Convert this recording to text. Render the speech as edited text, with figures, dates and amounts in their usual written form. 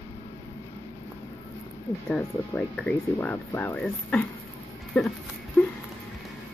It does look like crazy wildflowers.